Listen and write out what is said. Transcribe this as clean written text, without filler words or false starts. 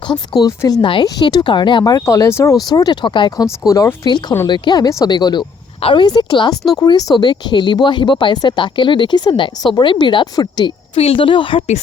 এখন school field নাই, সেইটো কাৰণে আমাৰ কলেজৰ ওচৰতে থকা এখন স্কুলৰ ফিল্ডখনলৈকে আমি চবেই গ'লোঁ। আৰু এই যে ক্লাছ নকৰি চবেই খেলিব আহিব পাইছে, তাকে লৈ দেখিছে নাই চবৰে বিৰাট ফূৰ্তি। ফিল্ডলৈ অহাৰ পিছত।